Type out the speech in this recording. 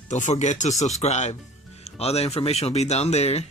Don't forget to subscribe. All the information will be down there.